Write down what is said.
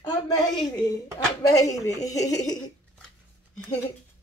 I made it. I made it.